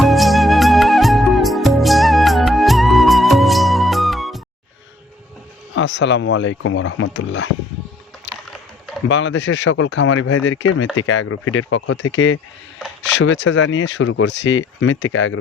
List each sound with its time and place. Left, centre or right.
0.0 s music: centre
5.7 s speech: left
8.3 s a sound: centre
9.0 s speech: left